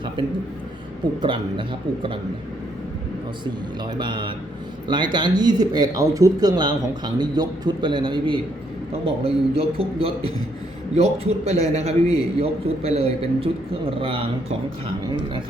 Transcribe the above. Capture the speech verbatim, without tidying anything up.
ครับเป็น ปูกรันนะครับปูกรัน เอาสี่ร้อยบาท รายการ ยี่สิบเอ็ด เอาชุดเครื่องรางของขลังนี่ยกชุดไปเลยนะพี่พี่ต้องบอกเลยอยู่ยกชุดยก ยกชุดไปเลยนะครับพี่พี่ยกชุดไปเลยเป็นชุดเครื่องรางของขลังนะ